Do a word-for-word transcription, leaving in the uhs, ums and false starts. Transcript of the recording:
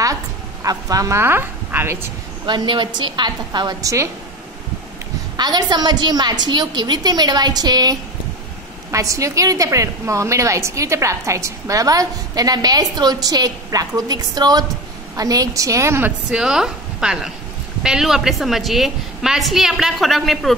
આપવામાં આવે છે. બંને વચ્ચે આ તફાવત છે. આગળ સમજીએ, માછલીઓ કેવી રીતે મેળવાય છે? માછલીઓ કેવી રીતે મેળવાય છે, કેવી રીતે પ્રાપ્ત થાય છે? બરાબર, તેના બે સ્ત્રોત છે, એક પ્રાકૃતિક સ્ત્રોત અને એક છે મત્સ્ય પાલન. પહેલું આપણે સમજીએ, માછલી આપણા ખોરાકને.